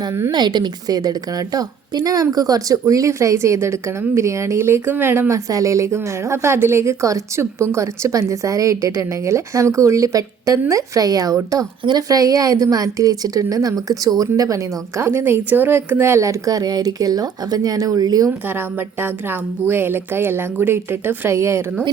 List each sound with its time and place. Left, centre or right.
0.3 s a woman's voice: right
5.3 s a woman's voice: right
15.0 s speech: right
18.3 s a woman's voice: right